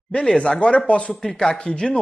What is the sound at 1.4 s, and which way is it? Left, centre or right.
Speech, left.